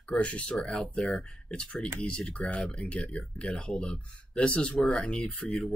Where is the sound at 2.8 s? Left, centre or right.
Left; by 5.7 s centre.